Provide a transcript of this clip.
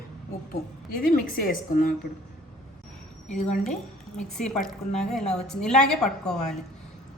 ఉప్పు. ఇది మిక్సీ వేసుకుందాం ఇప్పుడు. ఇదిగోండి, మిక్సీ పట్టుకున్నాక ఇలా వచ్చింది. ఇలాగే పట్టుకోవాలి.